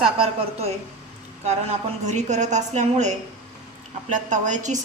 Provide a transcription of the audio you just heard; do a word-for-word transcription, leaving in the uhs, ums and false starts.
आकार करतोय, कारण आपण घरी करत असल्यामुळे आपल्या तव्याची.